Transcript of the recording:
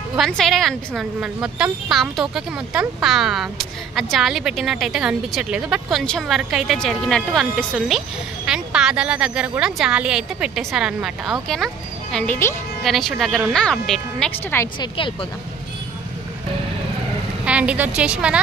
One సైడే కనిపిస్తుంది అనమాట. మొత్తం పాము తోకకి మొత్తం ఆ జాలి పెట్టినట్టు అయితే కనిపించట్లేదు, బట్ కొంచెం వర్క్ అయితే జరిగినట్టు కనిపిస్తుంది. అండ్ పాదాల దగ్గర కూడా జాలి అయితే పెట్టేశారనమాట. ఓకేనా? అండ్ ఇది గణేశుడి దగ్గర ఉన్న update. Next right సైడ్కి వెళ్ళిపోదాం. అండ్ ఇది వచ్చేసి మన